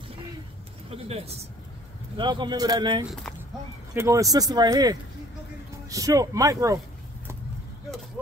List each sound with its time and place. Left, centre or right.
0.8 s speech: right